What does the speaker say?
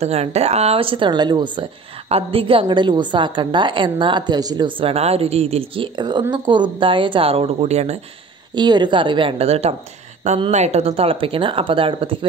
കണ്ടിട്ട് ആവശ്യത്തിനുള്ള ലൂസ്, അധികം അങ്ങോട്ട് ലൂസാക്കണ്ട, എന്നാൽ അത്യാവശ്യം ലൂസ് വേണം. ആ ഒരു രീതിയിലേക്ക് ഒന്ന് കുറുതായ ചാറോട് കൂടിയാണ് ഈ ഒരു കറി വേണ്ടത് കേട്ടോ. നന്നായിട്ടൊന്ന് തിളപ്പിക്കണം. അപ്പോൾ അത് അടുപ്പത്തേക്ക്.